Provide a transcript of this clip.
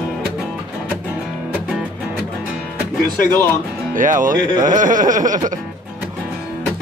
You gonna sing along? Yeah, well.